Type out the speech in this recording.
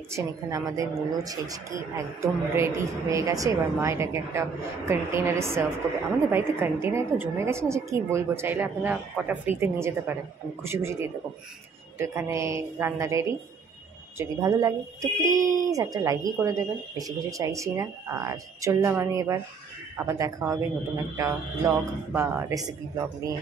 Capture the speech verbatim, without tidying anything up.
দেখছেন এখানে আমাদের মূলো ছেঁচকি একদম রেডি হয়ে গেছে। এবার মা এটাকে একটা কন্টেনারে সার্ভ করবে। আমাদের বাড়িতে কন্টেনার তো জমে গেছে না যে কী বলবো, চাইলে আপনারা কটা ফ্রিতে নিয়ে যেতে পারেন, আমি খুশি খুশি দিয়ে দেবো। তো এখানে রান্না রেডি। যদি ভালো লাগে তো প্লিজ একটা লাইকই করে দেবেন, বেশি কিছু চাইছি না। আর চললাম আমি এবার, আবার দেখা হবে নতুন একটা ব্লগ বা রেসিপি ব্লগ নিয়ে।